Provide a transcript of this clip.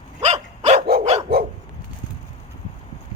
(no speech)